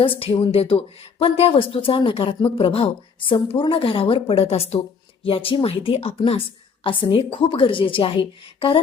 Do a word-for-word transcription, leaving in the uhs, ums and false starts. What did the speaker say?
ठेवून देतो, पण त्या वस्तूचा नकारात्मक प्रभाव संपूर्ण घरावर पडत असतो. याची माहिती आपणास असणे खूप गरजेचे आहे, कारण.